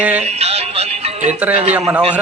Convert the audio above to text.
ഇത്രയധികം മനോഹര.